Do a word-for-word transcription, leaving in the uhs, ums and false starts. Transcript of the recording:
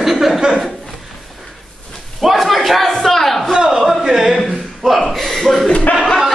Watch my cat style! Oh, okay. Whoa. Look.